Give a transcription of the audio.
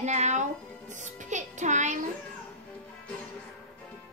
Now, it's pit time.